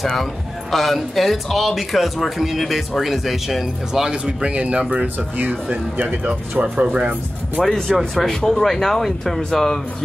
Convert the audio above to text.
Town. And it's all because we're a community-based organization. As long as we bring in numbers of youth and young adults to our programs. What is your threshold right now in terms of